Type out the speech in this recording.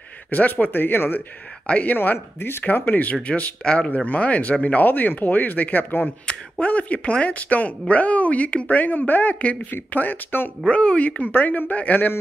Because that's what they, you know, these companies are just out of their minds. I mean, all the employees, they kept going, well, if your plants don't grow, you can bring them back. If your plants don't grow, you can bring them back. And I